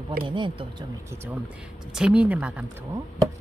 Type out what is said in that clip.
이번에는 또 좀 이렇게 좀 재미있는 마감토.